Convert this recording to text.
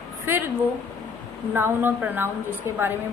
फिर वो नाउन और प्रोनाउन जिसके बारे में।